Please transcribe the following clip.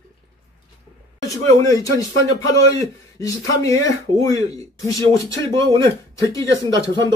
주시고요. 오늘 2024년 8월 23일 오후 2시 57분 오늘 제끼겠습니다. 죄송합니다.